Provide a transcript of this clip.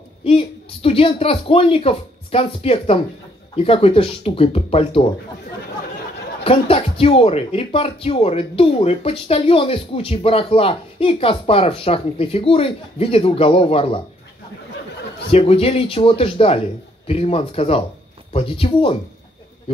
И студент Раскольников с конспектом и какой-то штукой под пальто. Контактеры, репортеры, дуры, почтальоны с кучей барахла и Каспаров с шахматной фигурой в виде двуголового орла. Все гудели и чего-то ждали. Перельман сказал: «Подите вон!» И